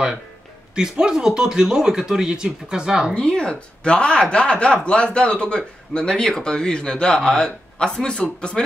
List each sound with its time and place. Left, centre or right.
0.7 s speech: centre
3.2 s speech: centre